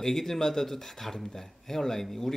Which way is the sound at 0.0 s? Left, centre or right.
Centre.